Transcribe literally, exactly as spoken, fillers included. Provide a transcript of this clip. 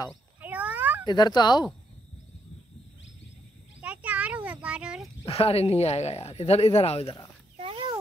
Hello, इधर तो आओ। चाचा आ रहा है बाहर। अरे नहीं आएगा यार, इधर इधर आओ, इधर आओ।